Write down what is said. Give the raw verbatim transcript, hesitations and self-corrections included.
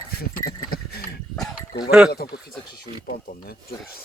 Tylko uważaj na tą kotwicę, Krzysiu, i ponton, nie? Przede wszystkim.